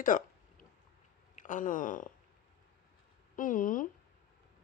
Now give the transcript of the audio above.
た。ううん。